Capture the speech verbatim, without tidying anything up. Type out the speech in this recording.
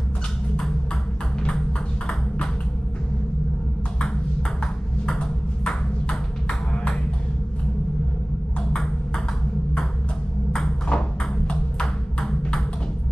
I.